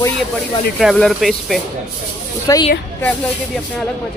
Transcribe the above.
वही है बड़ी वाली ट्रैवलर पे, इस पे तो सही है, ट्रैवलर के भी अपने अलग मजे।